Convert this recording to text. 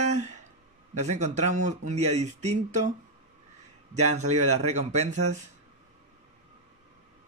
Nos encontramos un día distinto. Ya han salido las recompensas.